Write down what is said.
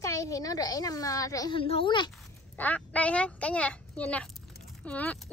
Cây thì nó rễ nằm rễ hình thú này. Đó, đây ha cả nhà, nhìn nè. Ừ.